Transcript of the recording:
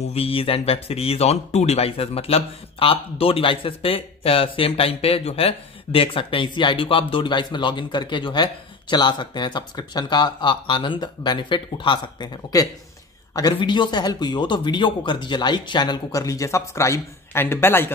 Movies and web series on two devices, मतलब आप दो डिवाइसेस पे सेम टाइम पे जो है देख सकते हैं। इसी आईडी को आप दो डिवाइस में लॉगिन करके जो है चला सकते हैं, सब्सक्रिप्शन का आनंद बेनिफिट उठा सकते हैं। ओके, अगर वीडियो से हेल्प हुई हो तो वीडियो को कर दीजिए लाइक, चैनल को कर लीजिए subscribe and bell icon.